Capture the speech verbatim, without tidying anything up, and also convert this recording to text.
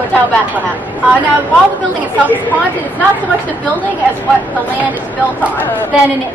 Hotel Bethlehem. Uh, now, while the building itself is haunted, it's not so much the building as what the land is built on. Then in